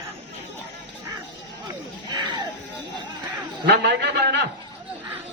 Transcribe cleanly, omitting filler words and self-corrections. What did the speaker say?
నా మైకే బాయనా.